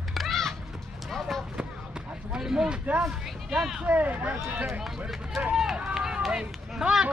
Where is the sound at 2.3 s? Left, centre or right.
Centre.